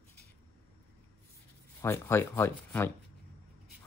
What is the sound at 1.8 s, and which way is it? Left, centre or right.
Speech, centre.